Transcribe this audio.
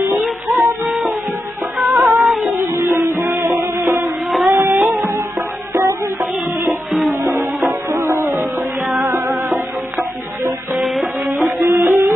भर आई है, करके तुमको याद।